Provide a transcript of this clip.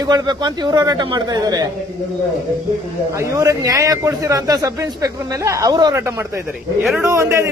ಕೈಗೊಳ್ಬೇಕು ಅಂತ ಇವ್ರು ಹೋರಾಟ ಮಾಡ್ತಾ ಇದ್ದಾರೆ. ಇವ್ರಿಗೆ ನ್ಯಾಯ ಕೊಡ್ಸಿರೋ ಅಂತ ಸಬ್ ಇನ್ಸ್ಪೆಕ್ಟರ್ ಮೇಲೆ ಅವ್ರು ಹೋರಾಟ ಮಾಡ್ತಾ ಇದ್ದಾರೆ. ಎರಡೂ ಒಂದೇ.